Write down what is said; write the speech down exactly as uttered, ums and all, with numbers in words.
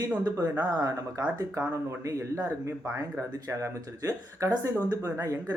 வந்து பார்த்தீங்கன்னா நம்ம கார்த்திக் காணோம்னு உடனே எல்லாருக்குமே பயங்கர அதிர்ச்சி ஆக ஆரம்பிச்சிருச்சு. கடைசியில் வந்து பார்த்தீங்கன்னா எங்க